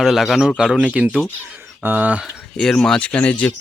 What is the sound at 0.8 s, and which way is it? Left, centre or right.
Speech, centre.